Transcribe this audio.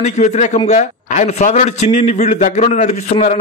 నానికి వ్యతిరేకంగా ఆయన సోదరుడు చిన్నిని వీళ్లు దగ్గరుండి నడిపిస్తున్నారన్న.